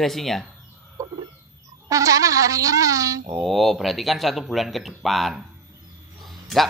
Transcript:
Imigrasinya? Rencana hari ini. Oh, berarti kan satu bulan ke depan. Nggak.